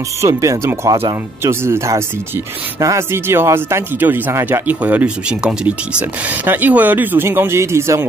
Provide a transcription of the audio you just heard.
顺变得这么夸张，就是它的 CG。那它的 CG 的话是单体究极伤害加一回合绿属性攻击力提升。那一回合绿属性攻击力提升，我。